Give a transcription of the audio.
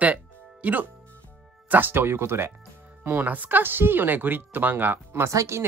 ている雑誌ということで。もう懐かしいよね、グリッドマンが。まあ最近ね、